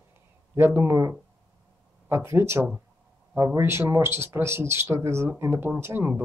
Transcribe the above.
Я думаю, ответил. А вы еще можете спросить, что это за инопланетянин был.